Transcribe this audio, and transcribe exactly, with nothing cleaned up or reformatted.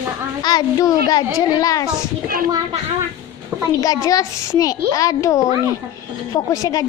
Aduh, gak jelas. Ini gak jelas nih. Aduh nih. Fokusnya gak.